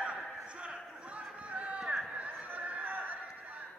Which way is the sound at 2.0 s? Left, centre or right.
Right.